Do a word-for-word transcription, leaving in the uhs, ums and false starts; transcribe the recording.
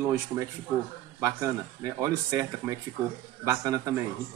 Longe como é que ficou bacana, né? Olha o Serta como é que ficou bacana também.